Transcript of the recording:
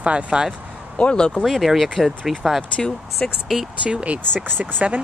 55, or locally at area code 352-682-8667.